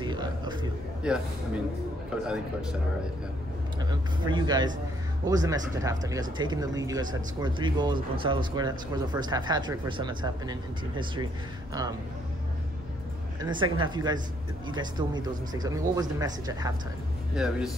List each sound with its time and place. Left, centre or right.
0.0 s music: centre
1.0 s a man's voice: centre
3.9 s speech: centre
13.4 s speech: centre
17.4 s speech: centre